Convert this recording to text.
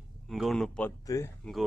இங்கே ஒன்று 10, இங்கே.